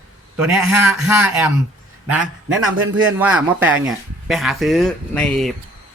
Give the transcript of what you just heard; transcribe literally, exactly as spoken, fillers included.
ตัวเนี้ยห้า ห้าแอมป์นะ แนะนำเพื่อนๆว่าหม้อแปลงเนี่ยไปหาซื้อใน